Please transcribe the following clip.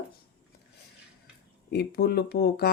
ఈ పులుపు.